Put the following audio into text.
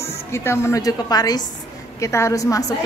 Kita menuju ke Paris, kita harus masuk ke